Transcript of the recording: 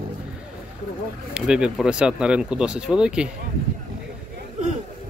Вибір поросят на ринку досить великий.